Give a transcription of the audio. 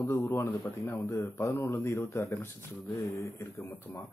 வந்து உருவானது பார்த்தீங்கன்னா வந்து 11லேருந்து 26 டைமென்ஷன்ஸ் வந்து இருக்குது மொத்தமாக.